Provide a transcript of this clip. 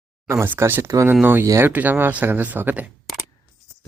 नमस्कार शेतकरी बंधूंनो, या यूट्यूब चॅनलवर सगळ्यांचं स्वागत आहे.